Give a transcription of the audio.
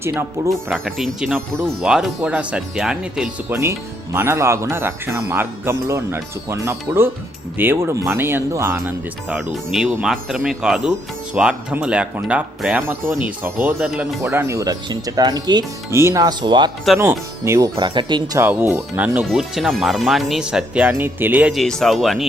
ప్రకటించినప్పుడు వారు కూడా సత్యాన్ని తెలుసుకొని మనలాగున రక్షణ మార్గంలో నడుచుకున్నప్పుడు దేవుడు మన యందు ఆనందిస్తాడు. నీవు మాత్రమే కాదు, స్వార్థము లేకుండా ప్రేమతో నీ సహోదరులను కూడా నీవు రక్షించటానికి ఈ నా సువార్తను నీవు ప్రకటించావు, నన్ను గూర్చిన మర్మాన్ని సత్యాన్ని తెలియజేశావు అని.